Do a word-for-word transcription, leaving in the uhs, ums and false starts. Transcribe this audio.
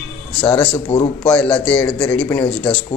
சரசு பொறுப்பாக எல்லாத்தையும் எடுத்து ரெடி பண்ணி வச்சுட்டா ஸ்கூல்.